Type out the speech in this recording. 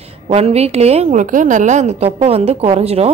1 வீக்லேயே உங்களுக்கு நல்லா அந்த தொப்பை வந்து குறைஞ்சிடும்.